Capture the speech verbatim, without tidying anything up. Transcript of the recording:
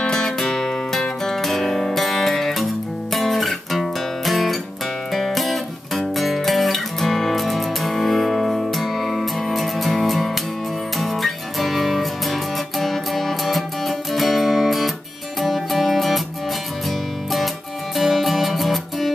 (no speech)